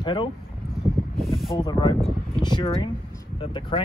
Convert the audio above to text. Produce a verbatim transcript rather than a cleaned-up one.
Pedal and pull the rope, ensuring that the crank